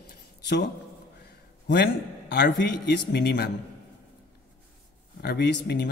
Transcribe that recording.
So when RV is minimum,